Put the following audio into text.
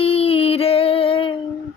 রে।